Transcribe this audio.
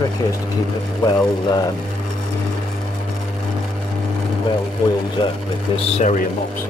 Trick is to keep it well oiled up with this cerium oxide.